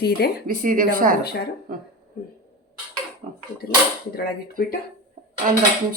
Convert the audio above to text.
ಇದೆ. ಬಿಸಿ ಇದೆ, ಹುಷಾರು. ಹುಷಾರು. ಇದನ್ನ ಇದ್ರೊಳಗೆ ಇಟ್ಬಿಟ್ಟು ಒಂದು 10 ನಿಮಿಷ.